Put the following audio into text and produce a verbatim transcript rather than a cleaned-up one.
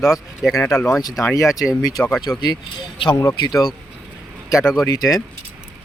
দশ। এখানে একটা লঞ্চ দাঁড়িয়ে আছে এমভি চকাচকি সংরক্ষিত ক্যাটাগরিতে।